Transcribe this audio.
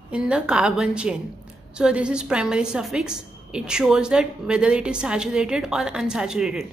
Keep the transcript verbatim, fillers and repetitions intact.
in the carbon chain. So this is primary suffix. It shows that whether it is saturated or unsaturated.